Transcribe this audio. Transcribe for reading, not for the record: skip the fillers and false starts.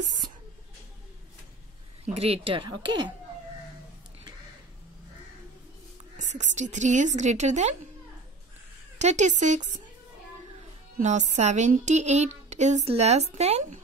Greater, okay. 63 is greater than 36. Now 78 is less than